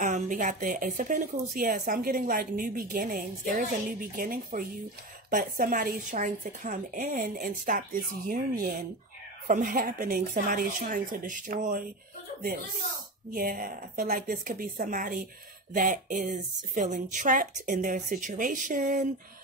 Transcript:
We got the Ace of Pentacles. Yeah, so I'm getting like new beginnings. There is a new beginning for you, but somebody is trying to come in and stop this union from happening. Somebody is trying to destroy this. Yeah, I feel like this could be somebody that is feeling trapped in their situation.